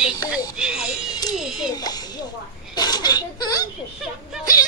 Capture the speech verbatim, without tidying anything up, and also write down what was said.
是才四岁的小朋友啊，小学真紧张呢。